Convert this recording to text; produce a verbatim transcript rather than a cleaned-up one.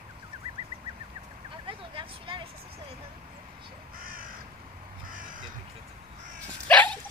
En fait, on regarde celui-là, mais ça se trouve, ça va être un autre. Lequel le chat?